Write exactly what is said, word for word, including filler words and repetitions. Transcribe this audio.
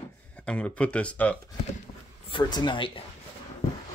I'm gonna put this up for tonight.